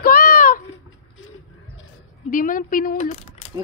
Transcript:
Ko! Hindi mo nang pinulot.